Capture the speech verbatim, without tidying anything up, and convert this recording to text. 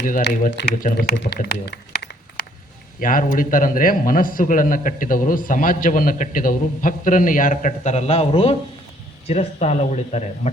ಉಳಿದಿದ್ದಾರೆ ಇವತ್ತಿಗೂ ಚನ್ನಬಸವ ಪಟ್ಟದ್ದೇವರು. ಯಾರು ಉಳಿತಾರಂದ್ರೆ ಮನಸ್ಸುಗಳನ್ನು ಕಟ್ಟಿದವರು, ಸಮಾಜವನ್ನು ಕಟ್ಟಿದವರು, ಭಕ್ತರನ್ನು ಯಾರು ಕಟ್ತಾರಲ್ಲ ಅವರು ಚಿರಸ್ಥಾಲ ಉಳಿತಾರೆ.